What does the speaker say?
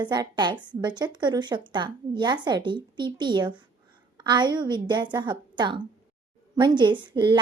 Tax बचत करू शकता. यासाठी PPF, आयुर्विद्याचा हप्ता म्हणजेच.